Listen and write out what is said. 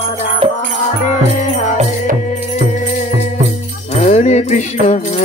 Rama Hare Hare. Hare Krishna.